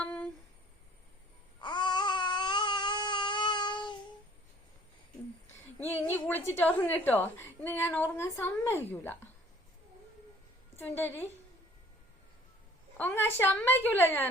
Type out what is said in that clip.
നീ കുളിച്ചിട്ട് ഉറങ്ങിട്ടോ. ഇന്ന് ഞാൻ ഉറങ്ങാൻ സമ്മതിക്കൂല. ചുണ്ടരി ഉറങ്ങാൻ സമ്മതിക്കൂല ഞാൻ.